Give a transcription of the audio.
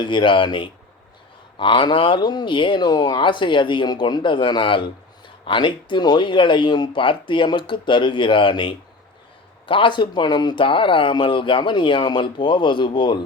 வருகிறானே. ஆனாலும் ஏனோ ஆசை அதிகம் கொண்டதனால் அனைத்து நோய்களையும் பார்த்து எமக்கு தருகிறானே. காசு பணம் தாராமல் கவனியாமல் போவது போல்.